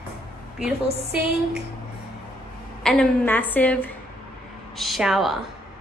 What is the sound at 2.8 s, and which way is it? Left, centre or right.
A woman's voice, centre.